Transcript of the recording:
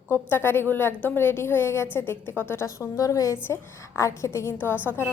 কোপ্তাকারিগুলো একদম রেডি হয়ে গেছে। দেখতে কতটা সুন্দর হয়েছে আর খেতে কিন্তু অসাধারণ।